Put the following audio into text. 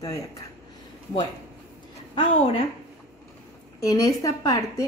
De acá. Bueno, ahora en esta parte.